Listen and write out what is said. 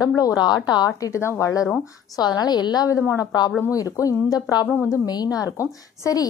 உடம்புல ஒரு ஆட்டை ஆட்டிட்டு தான் வளரும். ஸோ அதனால் எல்லா விதமான ப்ராப்ளமும் இருக்கும். இந்த ப்ராப்ளம் வந்து மெயினாக இருக்கும். சரி.